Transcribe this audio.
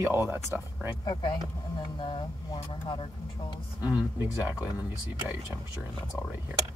All of that stuff, right? Okay, and then the warmer, hotter controls. Exactly, and then you see you've got your temperature, and that's all right here.